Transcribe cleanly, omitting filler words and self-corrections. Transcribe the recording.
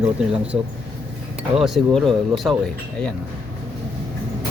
Niluto nilang soup. Oo, siguro, lusaw eh. Ayan.